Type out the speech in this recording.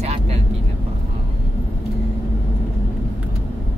Si Ate Altina po. Oo.